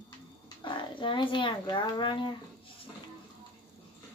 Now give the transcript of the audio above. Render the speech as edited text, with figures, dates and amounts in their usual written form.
Is there anything I can grab around here?